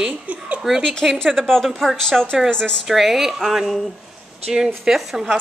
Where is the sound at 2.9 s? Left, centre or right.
Centre.